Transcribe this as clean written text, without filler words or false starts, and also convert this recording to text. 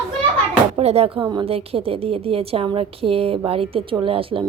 তারপরে দেখো আমাদের খেতে দিয়ে দিয়েছে, আমরা খেয়ে বাড়িতে চলে আসলাম।